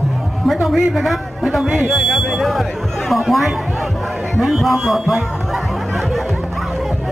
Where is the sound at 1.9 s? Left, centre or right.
Centre.